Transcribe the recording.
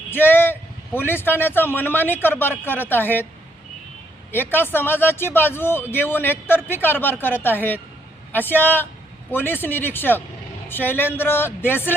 जे पोलीस ठाण्याचा मनमानी कारभार करत आहेत, एका समाजाची बाजू घेऊन एकतर्फी कारभार करत आहेत, अशा पोलीस निरीक्षक शैलेंद्र देसले.